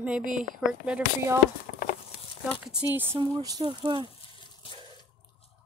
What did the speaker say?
Maybe work better for y'all. Y'all could see some more stuff.